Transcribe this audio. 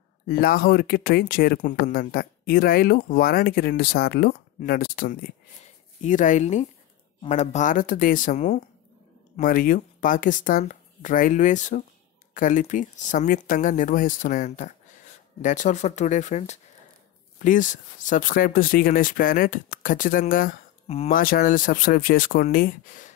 లాహోర్కి train చేరుకుంటుందంట. ఈ రైలు వారానికి 2 సార్లు నడుస్తుంది. ఈ రైల్ని మన భారతదేశము మరియు పాకిస్తాన్ రైల్వేస్ కలిపి సంయుక్తంగా నిర్వహిస్తున్నాయంట. That's all for today friends. Please subscribe to Shri Ganesh Planet. ఖచ్చితంగా మా ఛానల్ సబ్స్క్రైబ్ చేసుకోండి.